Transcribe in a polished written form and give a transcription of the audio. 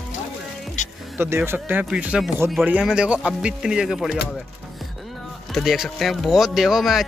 तो देख सकते हैं पीछे से बहुत बढ़िया है। मैं देखो अब भी इतनी जगह पड़ी है। तो देख सकते हैं बहुत, देखो मैं।